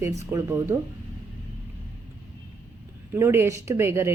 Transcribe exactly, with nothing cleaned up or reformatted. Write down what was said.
ಸೇರಿಸ್ಕೊಳ್ಬೋದು. ನೋಡಿ, ಎಷ್ಟು ಬೇಗ.